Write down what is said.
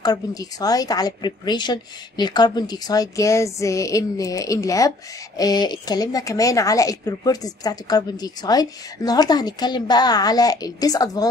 Carbon dioxide، على preparation لل carbon dioxide gas in lab. اتكلمنا كمان على ال properties بتاعت ال carbon dioxide. النهارده هنتكلم بقى على ال disadvantage.